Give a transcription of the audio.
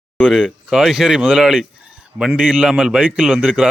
ஒரு காய்கறி முதலாளி வண்டி இல்லாமல் பைக்கில் வந்திருக்கிறார்.